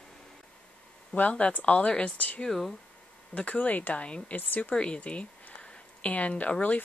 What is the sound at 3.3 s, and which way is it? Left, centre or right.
Speech, left.